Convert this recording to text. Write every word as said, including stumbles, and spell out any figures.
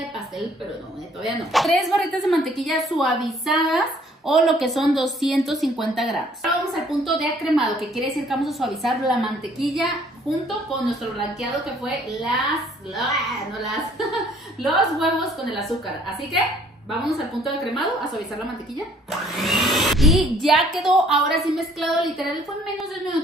De pastel, pero no, eh, todavía no. Tres barritas de mantequilla suavizadas o lo que son doscientos cincuenta gramos. Ahora vamos al punto de acremado, que quiere decir que vamos a suavizar la mantequilla junto con nuestro blanqueado, que fue las, la, no las, los huevos con el azúcar. Así que vámonos al punto de acremado a suavizar la mantequilla. Y ya quedó ahora sí mezclado, literal fue menos de un minuto.